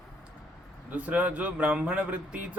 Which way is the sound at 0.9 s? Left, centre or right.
Right.